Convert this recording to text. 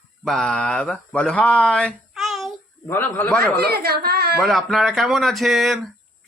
বাবা, বলো হাই। বলো ভালো। বলো। বলো। বলো আপনারা কেমন আছেন?